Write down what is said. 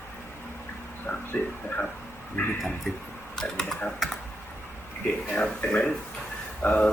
30 นะครับ นี่คือ30 แบบนี้นะครับโอเคนะครับจากนั้น